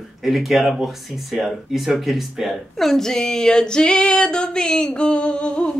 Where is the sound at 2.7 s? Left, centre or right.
Centre; by 5.7 s left.